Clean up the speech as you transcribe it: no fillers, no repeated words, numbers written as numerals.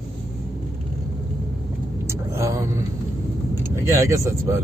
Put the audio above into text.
Yeah, I guess that's about